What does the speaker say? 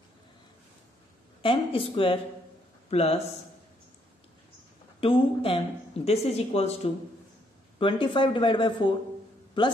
M square plus 2m, this is equals to 25 divided by 4 plus.